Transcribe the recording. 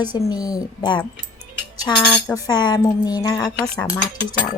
จะมีแบบ ชากาแฟมุมนี้นะคะ ก็สามารถที่จะ